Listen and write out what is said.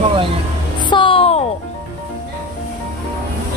พวกอะไรเนี่ย โซ่